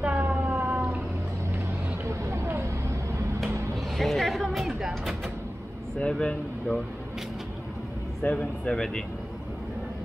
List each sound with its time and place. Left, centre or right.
0.0 s cat: right
2.0 s a sound: right
3.7 s vehicle: centre
5.9 s speech: centre
8.2 s speech: centre